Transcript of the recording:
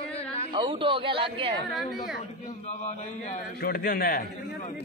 آؤٹ ہو گیا، لگ گیا۔ ٹٹ تے ہوندا اے۔